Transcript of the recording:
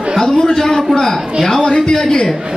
13 ಜನರು ಕೂಡ ಯಾವ ರೀತಿಯಾಗಿ.